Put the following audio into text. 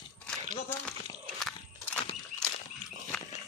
Zaten.